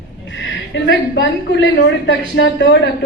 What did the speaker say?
In fact ಬಂದ ಕೂಡಲೇ ನೋಡಿದ ತಕ್ಷಣ 3 ಅಕ್ಟೋಬರ್.